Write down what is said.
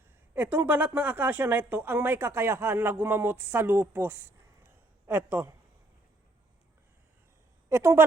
Itong balat ng akasya na ito ang may kakayahan na gumamot sa lupus. Ito. Itong balat